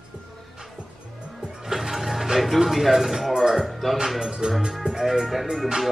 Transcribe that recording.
They do be having them hard thumbnails, bro. Hey, that nigga be.